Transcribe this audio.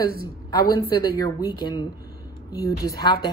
Because I wouldn't say that you're weak and you just have to